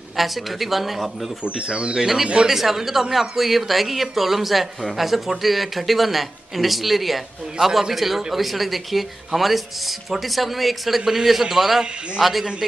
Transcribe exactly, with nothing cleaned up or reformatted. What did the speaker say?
ऐसे thirty one है। आपने तो फोर्टी सेवन का ही। नहीं नहीं, फोर्टी सेवन का तो हमने आपको ये बताया कि ये प्रॉब्लम्स है। हाँ, ऐसे forty thirty one है, इंडस्ट्रियल एरिया है। आप अभी चलो, अभी सड़क देखिए, हमारे फोर्टी सेवन में एक सड़क बनी हुई है सर, दोबारा आधे घंटे।